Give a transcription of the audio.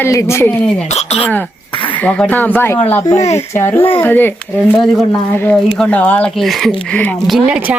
ఒకటి బాయ్. వాళ్ళ అబ్బాయికి ఇచ్చారు. అదే. రెండోది కూడా నాకు ఇవ్వకుండా వాళ్ళకి ఇస్తుంది మా అమ్మ. గిన్నె.